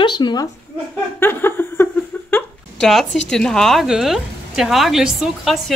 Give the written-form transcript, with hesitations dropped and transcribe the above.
Was? Da hat sich den Hagel. Der Hagel ist so krass hier.